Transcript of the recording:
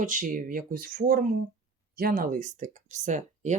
чи в якусь форму. Я на листик. Все. Я